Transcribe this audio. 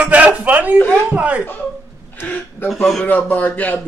That funny, bro? Like, the Pump It Up bar got me.